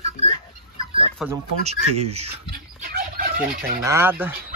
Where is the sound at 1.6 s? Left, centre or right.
Centre.